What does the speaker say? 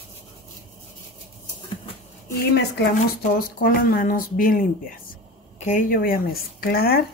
Y mezclamos todos con las manos bien limpias. Ok, yo voy a mezclar.